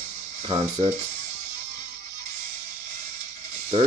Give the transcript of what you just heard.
Concept.